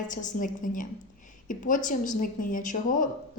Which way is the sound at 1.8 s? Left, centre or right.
Left.